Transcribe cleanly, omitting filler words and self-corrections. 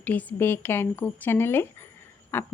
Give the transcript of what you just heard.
Bake and cook চ্যানেলে।